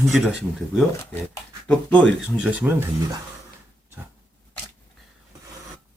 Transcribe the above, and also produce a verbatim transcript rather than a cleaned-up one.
손질을 하시면 되고요. 예, 떡도 이렇게 손질하시면 됩니다. 자.